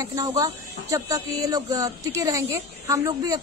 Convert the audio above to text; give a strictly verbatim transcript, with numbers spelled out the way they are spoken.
फेंकना होगा जब तक ये लोग टिके रहेंगे। हम लोग भी।